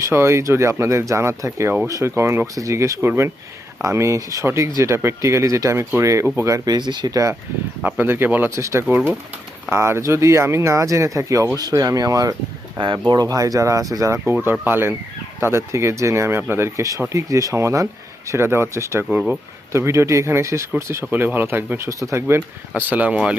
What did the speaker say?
বিষয় যদি আপনাদের জানার থাকে অবশ্যই কমেন্ট বক্সে জিজ্ঞেস করবেন। আমি সঠিক যেটা প্র্যাকটিক্যালি যেটা আমি করে উপকার পেয়েছি সেটা আপনাদেরকে বলার চেষ্টা করব। আর যদি আমি না জেনে থাকি অবশ্যই আমি আমার বড় ভাই যারা আছে, যারা কবুতর পালেন, তাদের থেকে জেনে আমি আপনাদেরকে সঠিক যে সমাধান সেটা দেওয়ার চেষ্টা করব। তো ভিডিওটি এখানে শেষ করছি। সকলে ভালো থাকবেন, সুস্থ থাকবেন। আসসালামু আলাইকুম।